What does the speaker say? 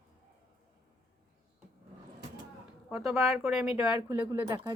কতবার করে আমি ড্রয়ার খুলে খুলে।